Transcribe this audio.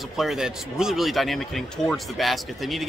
A player that's really, really dynamic getting towards the basket. They need to